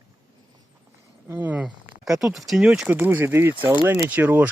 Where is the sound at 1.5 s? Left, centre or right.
Centre.